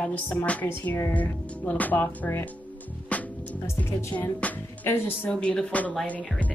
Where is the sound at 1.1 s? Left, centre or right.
Left.